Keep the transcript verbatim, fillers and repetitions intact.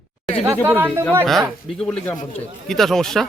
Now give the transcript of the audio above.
বিকেপল্লী গ্রাম হ্যাঁ? পঞ্চায়েত, বিকেপল্লী গ্রাম পঞ্চায়েত। কিতা সমস্যা?